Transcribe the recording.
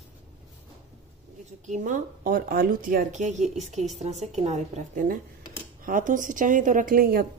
ये जो कीमा और आलू तैयार किया ये इसके इस तरह से किनारे पर रख देना है। हाथों से चाहें तो रख लें या।